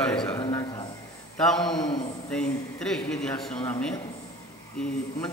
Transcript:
Analisado. Então, tem 3 dias de racionamento e quando